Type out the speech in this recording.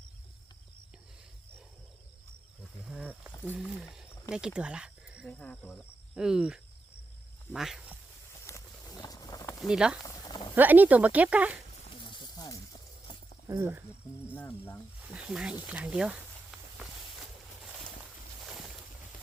ตัวที่ห้า ได้กี่ตัวละ ได้ห้าตัวแล้ว เออ มา นี่เหรอ เฮ้ย อันนี้ตัวมาเก็บกะ เออ เดี๋ยวน้ำล้าง มาอีกหลังเดียว